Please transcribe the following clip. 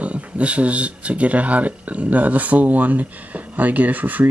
This is to get the full one, how to get it for free.